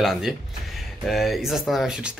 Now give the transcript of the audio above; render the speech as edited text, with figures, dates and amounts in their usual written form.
Tajlandii. I zastanawiam się, czy